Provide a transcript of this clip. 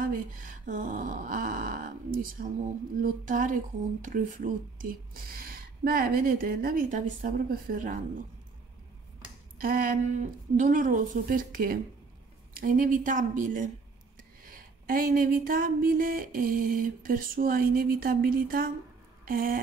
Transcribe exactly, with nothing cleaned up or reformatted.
Uh, a, diciamo, lottare contro i flutti. Beh, vedete, la vita vi sta proprio afferrando. È doloroso perché è inevitabile, è inevitabile e per sua inevitabilità è